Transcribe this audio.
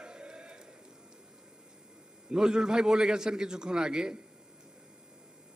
নজরুল ভাই বলে গেছেন কিছুক্ষণ আগে।